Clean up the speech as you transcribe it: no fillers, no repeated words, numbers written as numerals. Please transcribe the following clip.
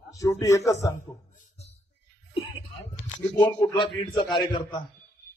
शेवटी एकच सांगतो, मी कोण कुठला बीडचा कार्यकर्ता.